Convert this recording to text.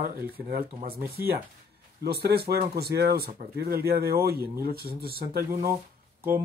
el general Tomás Mejía. Los tres fueron considerados a partir del día de hoy, en 1861, como